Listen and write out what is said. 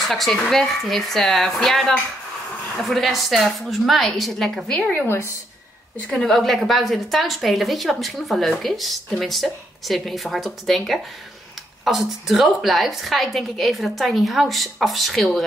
Straks even weg, die heeft verjaardag. En voor de rest, volgens mij is het lekker weer, jongens. Dus kunnen we ook lekker buiten in de tuin spelen. Weet je wat misschien nog wel leuk is? Tenminste, zit ik nog even hard op te denken. Als het droog blijft, ga ik denk ik even dat tiny house afschilderen.